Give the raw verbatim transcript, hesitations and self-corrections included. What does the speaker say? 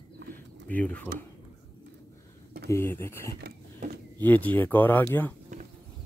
Beautiful. ये देखें, ये जी एक और आ गया।